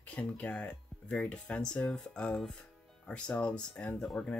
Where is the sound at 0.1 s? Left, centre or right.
Left.